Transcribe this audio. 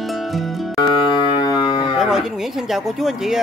Trại bò Vinh Nguyễn xin chào cô chú anh chị.